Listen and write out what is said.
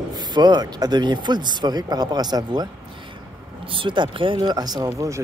Fuck! Elle devient full dysphorique par rapport à sa voix. Tout de suite après, là, elle s'en va, je